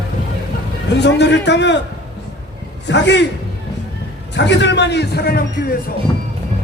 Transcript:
윤석열 일당은 자기들만이 살아남기 위해서.